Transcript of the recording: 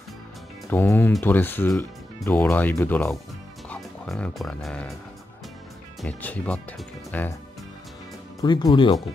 ドーントレスドライブドラゴン。かっこいいね、これね。めっちゃ威張ってるけどね。トリプルレアか。